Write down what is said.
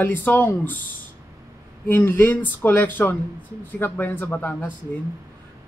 Balisongs in Lynn's Collection. Sikat ba yan sa Batangas, Lynn?